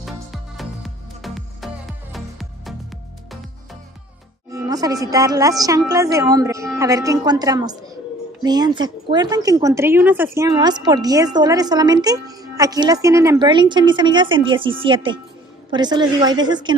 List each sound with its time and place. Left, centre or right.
0.0 s music: centre
4.5 s speech: centre